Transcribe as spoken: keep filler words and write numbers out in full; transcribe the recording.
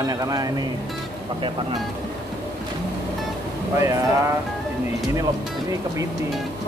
Karena ini pakai tangan. Apa ya? Ini ini ini kepiting.